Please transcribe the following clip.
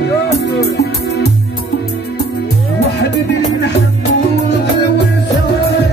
وحبيبي اللي نحبو.